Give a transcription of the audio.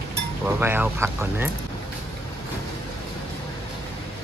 ผมไปเอาผักก่อนนะ